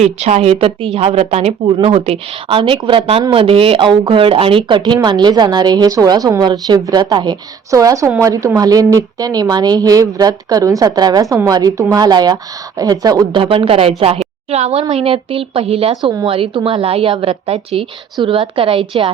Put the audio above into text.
इच्छा आहे तर ती ह्या व्रताने पूर्ण होते. अनेक व्रतांमध्ये अवघड आणि कठीण मानले जाणारे हे 16 सोमवारचे व्रत आहे. 16 सोमवारी तुम्हाला नित्य नेमाने हे व्रत करून 17व्या सोमवारी तुम्हाला ह्याचं उद्यापन करायचं आहे. श्रावण महिन्यातील पहिल्या सोमवारी तुम्हाला या व्रताची सुरुवात करायची आहे.